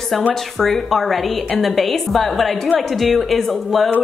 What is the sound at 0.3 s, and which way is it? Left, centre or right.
Speech, centre.